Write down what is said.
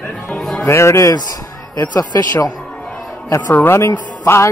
There it is. It's official. And for running 5